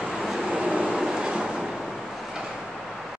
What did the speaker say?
(no speech)